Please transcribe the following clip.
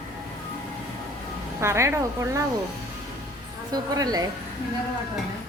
പറയടോ, കൊള്ളാവോ? സൂപ്പറല്ലേ? മിനറൽ വാട്ടറാണ്.